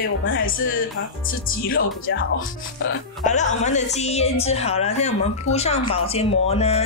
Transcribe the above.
我们还是吃鸡肉比较好。好了，我们的鸡腌制好了，现在我们铺上保鲜膜呢。